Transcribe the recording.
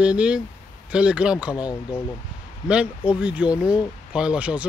Telegram kanalında olun. Mən o videonu paylaşacağam.